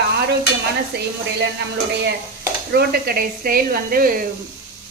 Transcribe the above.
ஆரோக்கியமான செய்முறையில் நம்மளுடைய ரோட்டுக்கடை ஸ்டைல் வந்து.